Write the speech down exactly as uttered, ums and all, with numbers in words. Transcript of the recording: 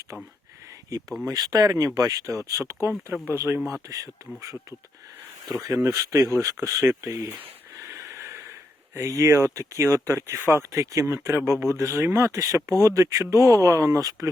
Там і по майстерні, бачите, от садком треба займатися, тому що тут трохи не встигли скосити, і є отакі от артефакти, якими треба буде займатися. Погода чудова, у нас плюс.